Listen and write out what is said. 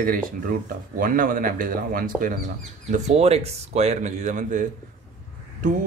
Integration root of ஒன்னை வந்து நான் எப்படி எழுதலாம்? ஒன் ஸ்கொயர் எழுதலாம். இந்த 4x ஸ்கொயர்னு இதை வந்து டூ.